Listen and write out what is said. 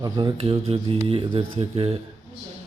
আপনারা কেউ যদি এদের থেকে।